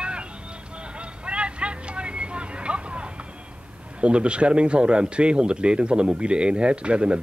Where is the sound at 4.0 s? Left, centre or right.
Right.